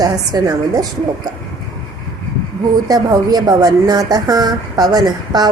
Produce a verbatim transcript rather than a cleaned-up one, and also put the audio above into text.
ಸಹಸ್ರನಾಮದ ಶ್ಲೋಕ. ಭೂತಭವ್ಯ ಭವನ್ನಾಥಃ ಪವನಃ.